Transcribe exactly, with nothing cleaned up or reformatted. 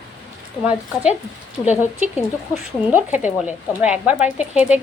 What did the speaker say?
তোমার কাছে তুলে ধরছি, কিন্তু খুব সুন্দর খেতে বলে। তোমরা একবার বাড়িতে খেয়ে দেখবে।